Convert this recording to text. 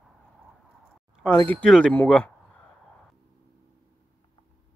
Ainakin kyltin mukaan.